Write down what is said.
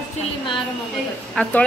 ଆଉ ତଳେ।